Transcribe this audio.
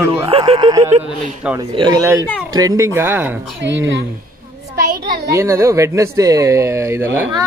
ಅನ್ನೋದೆಲ್ಲ ಇಷ್ಟ ಅವಳಿಗೆ. ಇವಾಗೆಲ್ಲ ಟ್ರೆಂಡಿಂಗಾ? ಏನದು ವೆಡ್ನೆಸ್ಡೇ ಇದಲ್ಲ?